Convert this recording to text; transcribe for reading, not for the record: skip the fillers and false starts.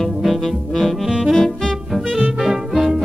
(no speech)